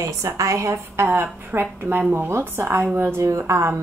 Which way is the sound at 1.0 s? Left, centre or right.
Right.